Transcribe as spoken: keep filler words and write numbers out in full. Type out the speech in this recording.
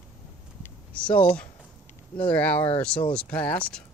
So, another hour or so has passed.